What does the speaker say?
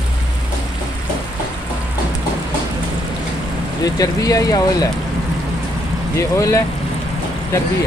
ये चर्बी है या ऑयल है? ये ऑयल है, चर्बी है।